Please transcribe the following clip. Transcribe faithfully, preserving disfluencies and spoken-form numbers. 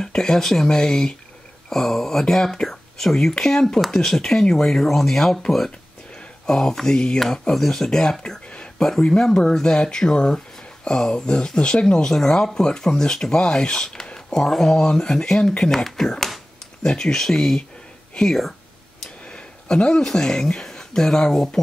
to S M A uh, adapter. So you can put this attenuator on the output of the uh, of this adapter. But remember that your uh, the, the signals that are output from this device are on an N connector that you see here. Another thing that I will point